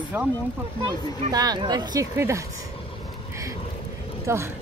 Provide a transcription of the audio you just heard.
Já monto a tua, Didi. Tá, aqui, cuidado. Tô.